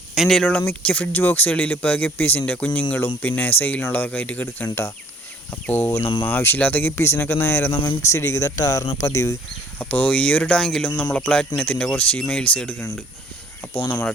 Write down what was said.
എന്റെ കയ്യിലുള്ള മിക്ക ഫ്രിഡ്ജ് ബോക്സുകളിൽ ഇപ്പോൾ ഗപ്പീസിന്റെ കുഞ്ഞുങ്ങളും പിന്നെ സെയിലിനുള്ളതൊക്കെ ആയിട്ട് കിടക്കണ്ട. അപ്പോൾ നമ്മൾ ആവശ്യമില്ലാത്ത ഗപ്പീസിനൊക്കെ നേരെ നമ്മൾ മിക്സിയിലേക്ക് തട്ടാറിന് പതിവ്. അപ്പോൾ ഈ ഒരു ടാങ്കിലും നമ്മളെ പ്ലാറ്റിനത്തിന്റെ കുറച്ച് മെയിൽസ് എടുക്കുന്നുണ്ട്. അപ്പോൾ നമ്മുടെ